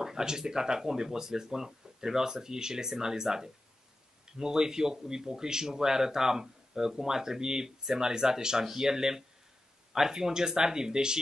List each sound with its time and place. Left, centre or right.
0.0 s speech: centre